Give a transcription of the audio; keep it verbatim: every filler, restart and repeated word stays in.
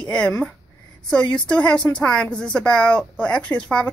M So you still have some time because it's about, well, actually it's five